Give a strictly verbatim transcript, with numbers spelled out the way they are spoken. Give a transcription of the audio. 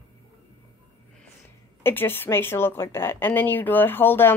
It just makes it look like that. And then you hold down.